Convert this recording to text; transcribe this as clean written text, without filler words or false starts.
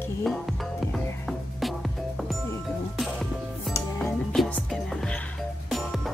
Okay, there. There you go. And then I'm just gonna